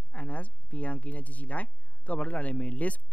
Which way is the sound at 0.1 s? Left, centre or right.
Left.